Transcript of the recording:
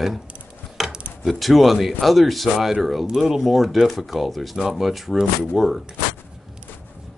The two on the other side are a little more difficult. There's not much room to work.